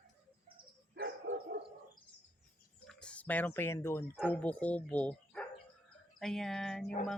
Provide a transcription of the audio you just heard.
Mayroon pa yan doon, kubo-kubo. Ayan, yung mga